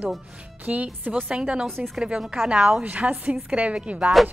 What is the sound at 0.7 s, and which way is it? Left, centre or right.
Speech, right.